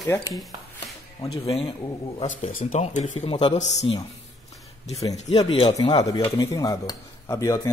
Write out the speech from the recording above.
É aqui onde vem as peças. Então ele fica montado assim, ó, de frente. E a biela tem lado? A biela também tem lado, ó. A biela tem